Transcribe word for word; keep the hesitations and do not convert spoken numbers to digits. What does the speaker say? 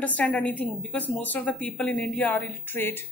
Understand anything because most of the people in India are illiterate.